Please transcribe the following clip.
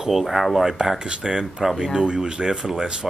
Called ally Pakistan probably knew he was there for the last 5.